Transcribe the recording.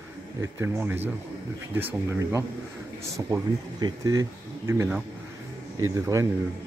Et actuellement, les œuvres, depuis décembre 2020, sont revenues propriété du Ménin et devraient ne